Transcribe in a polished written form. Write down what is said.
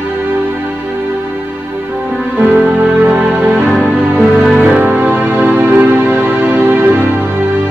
(no speech)